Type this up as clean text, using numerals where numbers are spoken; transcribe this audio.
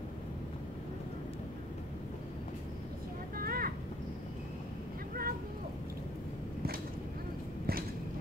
다시 해봐. 해보라고.